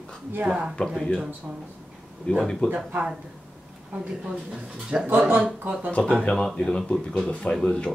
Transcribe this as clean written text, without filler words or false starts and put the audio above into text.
Plug the ear. Johnson's. You want to put? The pad. How do you call it? Cotton. Cotton pad. Cannot, you cannot put because the fibers drop.